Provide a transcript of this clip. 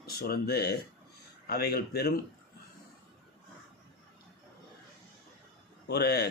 சுரந்து அவைகள் பெரும் ஒரு